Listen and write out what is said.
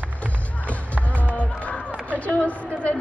Хочу сказать.